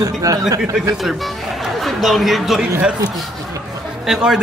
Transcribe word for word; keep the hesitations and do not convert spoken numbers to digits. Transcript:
Nag-serve. Sit down here, join us. And order.